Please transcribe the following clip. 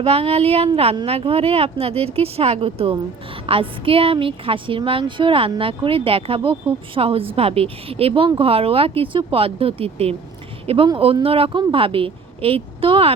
বাঙালিয়ান রান্নাঘরে আপনাদেরকে স্বাগতম। আজকে আমি খাসির মাংস রান্না করে দেখাবো খুব সহজভাবে এবং ঘরোয়া কিছু পদ্ধতিতে এবং অন্যরকমভাবে। এই তো।